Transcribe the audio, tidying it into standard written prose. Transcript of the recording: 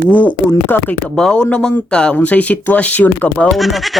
Uun ka kay kabaw naman ka unsay sitwasyon, kabaw na ka.